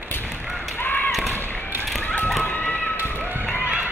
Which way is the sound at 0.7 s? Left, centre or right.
Left.